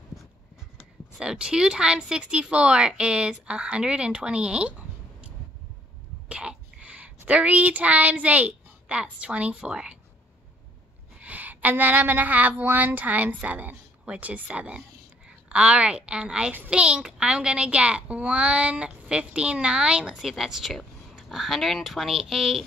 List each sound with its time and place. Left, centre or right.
1.1 s speech: centre
6.2 s a woman's voice: right
11.1 s a woman's voice: right
20.2 s speech: centre